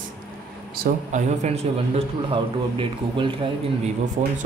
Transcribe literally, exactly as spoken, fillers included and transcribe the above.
So I hope friends you have understood how to update Google Drive in Vivo phone.